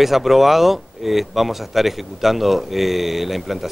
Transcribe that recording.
Es aprobado, vamos a estar ejecutando la implantación.